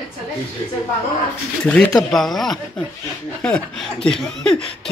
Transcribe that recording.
תראי את הברק.